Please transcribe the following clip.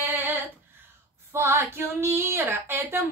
Факел мира — это.